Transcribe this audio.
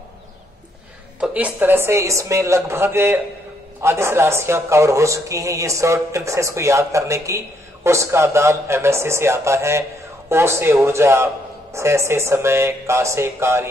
तो इस तरह से इसमें लगभग अदिश राशियां कवर हो चुकी हैं। ये शॉर्ट ट्रिक्स है इसको याद करने की। उसका दाल MSc से आता है, ओ से ऊर्जा, स से समय, का से कार्य।